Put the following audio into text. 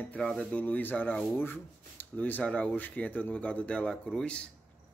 Entrada do Luiz Araújo. Luiz Araújo que entra no lugar do Dela Cruz.